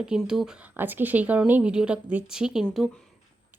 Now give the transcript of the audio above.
কিন্তু আজকে সেই কারণেই ভিডিওটা দিচ্ছি। কিন্তু।